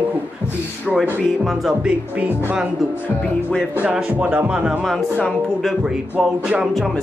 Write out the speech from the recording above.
Destroy beat, man's a big beat vandal. Be with Dash, what a man sample the great wall jam jam.